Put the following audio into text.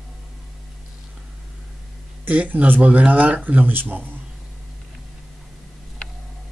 Y nos volverá a dar lo mismo.